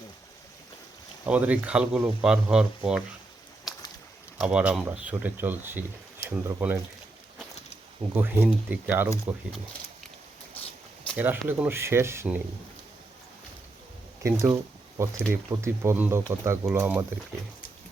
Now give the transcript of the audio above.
আমাদের এই খালগুলো পার হওয়ার পর আবার আমরা ছুটে চলছি সুন্দরবনের গহীন থেকে আরও গহীন। এর আসলে কোনো শেষ নেই, কিন্তু পথের এই প্রতিবন্ধকতাগুলো আমাদেরকে।